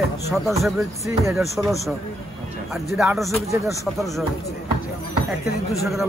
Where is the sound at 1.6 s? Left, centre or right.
Centre.